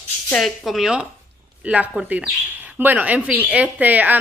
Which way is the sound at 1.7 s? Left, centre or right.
Right.